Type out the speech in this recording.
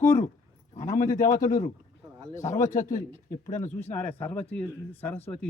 కూరు చాలా మంది దేవతలు. సర్వచతురి ఎప్పుడైనా చూసినారా? సరస్వతి.